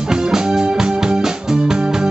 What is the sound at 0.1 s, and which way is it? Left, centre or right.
Music, centre.